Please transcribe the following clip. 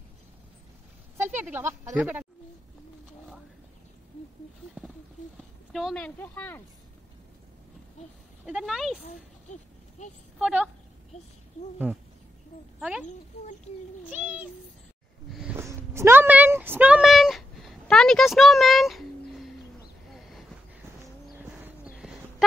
Selfie எடுத்துக்கலாம் வா. அது ஸ்னோமேனுக்கு hands. Is that nice photo? Okay. Cheese. Snowman, snowman, Tanika snowman.